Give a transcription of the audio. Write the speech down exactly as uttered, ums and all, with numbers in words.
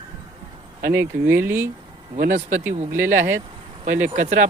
अनेक वेली, वनस्पती उगलेल्या आहेत. पहिले कचरा.